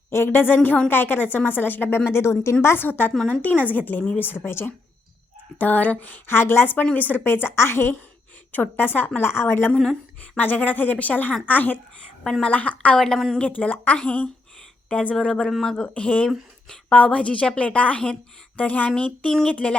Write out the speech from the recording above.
एक डझन घेऊन काय करायचं, मसाल्याच्या डब्यामध्ये 2-3 बास होतात म्हणून 3च घेतले मी 20 रुपयाचे. तर हा ग्लास पण 20 रुपयाचा आहे, छोटासा, मला आवडला म्हणून. माझ्या घरात ह्याच्यापेक्षा लहान आहेत, पण मला हा आवडला म्हणून घेतलेला आहे. त्याचबरोबर मग हे पावभाजीच्या प्लेटा आहेत, तर ह्या मी 3 घेतलेल्या.